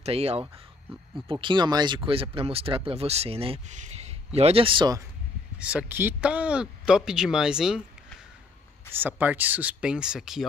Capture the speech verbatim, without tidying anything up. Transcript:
Aí, ó, um pouquinho a mais de coisa pra mostrar pra você, né? E olha só, isso aqui tá top demais, hein? Essa parte suspensa aqui, ó.